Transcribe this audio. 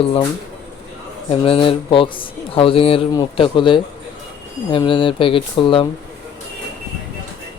খুললাম, মেমব্রেনের বক্স হাউজিংয়ের মুখটা খুলে মেমব্রেনের প্যাকেট খুললাম।